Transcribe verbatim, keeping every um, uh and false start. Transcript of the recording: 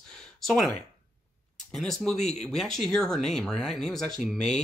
So anyway, in this movie, we actually hear her name. Her name is actually May.